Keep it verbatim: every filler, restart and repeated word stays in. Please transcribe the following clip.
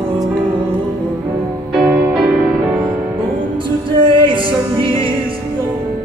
Born today, some years ago.